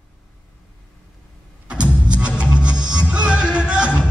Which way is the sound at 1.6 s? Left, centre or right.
Centre.